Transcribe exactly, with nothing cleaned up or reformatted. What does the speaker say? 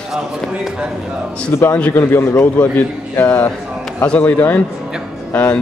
So the band you're going to be on the road with, you, uh, As I Lay Down? Yep. And